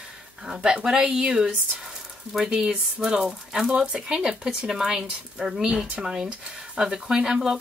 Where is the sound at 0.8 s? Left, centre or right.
Centre.